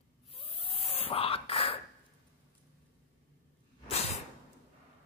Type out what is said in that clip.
Fuck.